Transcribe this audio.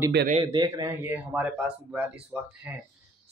डिब्बे देख रहे हैं, ये हमारे पास मोबाइल इस वक्त हैं।